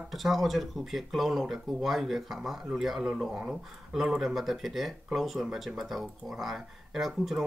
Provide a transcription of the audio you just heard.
တခြား object တစ်ခုဖြစ် clone လုပ်တယ်ကိုပွားယူတဲ့အခါမှာအလိုလျောက်အလုပ်လုပ်အောင်လို့အလုပ်လုပ်တဲ့ method ဖြစ်တဲ့ clone ဆိုတဲ့ magic method ကိုခေါ်ထားတယ်။အဲ့တော့အခုကျွန်တော်